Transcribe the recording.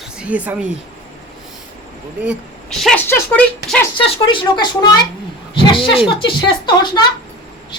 শেষ আমি। ওরে। শেষ শেষ করিস, শেষ শেষ করিস, লোকে শোনায়। শেষ শেষ করছিস, শেষ তো হোস না।